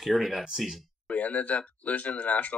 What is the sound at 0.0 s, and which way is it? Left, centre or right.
Speech, centre.